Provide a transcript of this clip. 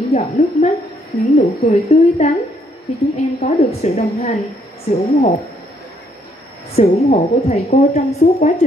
Giọt nước mắt, những nụ cười tươi tắn khi chúng em có được sự đồng hành, sự ủng hộ của thầy cô trong suốt quá trình.